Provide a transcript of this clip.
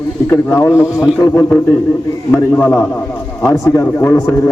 ఇక్కడికి రావాలని ఒక సంకల్పంతో మరి ఇవాళ ఆర్సీ గారు కోళ్ళ సైడ్.